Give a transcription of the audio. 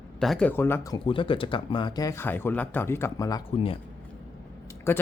แต่ถ้าเกิดคนรักของคุณถ้าเกิดจะกลับมาแก้ไขคนรักเก่าที่กลับมารักคุณเนี่ย